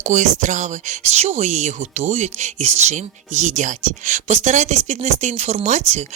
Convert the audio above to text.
Такої страви, з чого її готують і з чим їдять. Постарайтесь піднести інформацію.